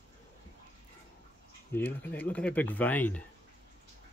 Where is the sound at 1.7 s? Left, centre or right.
Centre.